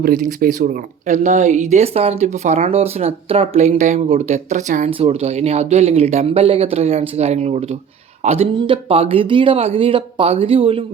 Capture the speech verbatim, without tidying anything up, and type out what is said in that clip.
Breathing space കൊടുക്കണം. എന്നാൽ ഇതേ സ്ഥാനത്ത് ഇപ്പോൾ ഫെറാൻ ടോറസിന് എത്ര പ്ലേയിങ് ടൈം കൊടുത്തു, എത്ര ചാൻസ് കൊടുത്തു, ഇനി അതും അല്ലെങ്കിൽ ഡെമ്പലേക്ക് എത്ര ചാൻസ് കാര്യങ്ങൾ കൊടുത്തു, അതിന്റെ പകുതിയുടെ പകുതിയുടെ പകുതി പോലും.